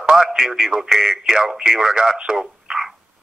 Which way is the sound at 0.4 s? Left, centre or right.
Centre.